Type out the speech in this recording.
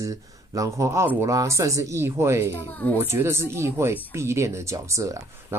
然后奥罗拉算是议会，我觉得是议会必练的角色啦。然